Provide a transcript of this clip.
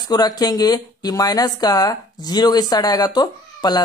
को रखेंगे, ये माइनस का है, जीरो के इस साइड आएगा तो प्लस।